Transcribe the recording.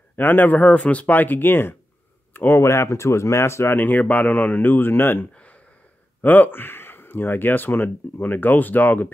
And I never heard from Spike again. Or what happened to his master. I didn't hear about it on the news or nothing. Oh, you know, I guess when a ghost dog